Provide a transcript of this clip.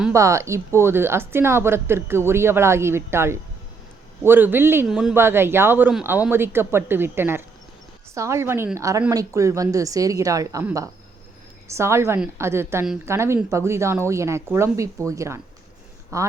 அம்பா இப்போது அஸ்தினாபுரத்திற்கு உரியவளாகி விட்டாள். ஒரு வில்லின் முன்பாக யாவரும் அவமதிக்கப்பட்டு விட்டனர். சால்வனின் அரண்மனைக்குள் வந்து சேர்கிறாள் அம்பா. சால்வன் அது தன் கனவின் பகுதிதானோ என குழம்பிப் போகிறான்.